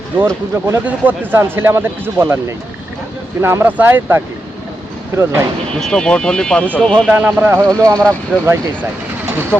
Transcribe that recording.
জোর পূর্বে কোনো কিছু করতে চান, ছেলে আমাদের কিছু বলার নেই, কিন্তু আমরা চাই তাকে, ফিরোজ ভাই। সুষ্ঠু ভোট হলে পাস। সুষ্ঠু ভোট আমরা হলেও আমরা ফিরোজ ভাইকেই চাই। সুষ্ঠু।